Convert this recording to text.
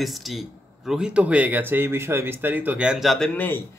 দৃষ্টি রহিত হয়ে গেছে, এই বিষয়ে বিস্তারিত জ্ঞান যাদের নেই।